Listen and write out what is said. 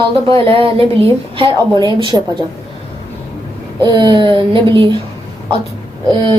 Böyle ne bileyim, her aboneye bir şey yapacağım. Ne bileyim.